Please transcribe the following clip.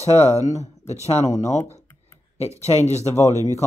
Turn the channel knob, it changes the volume. You can't.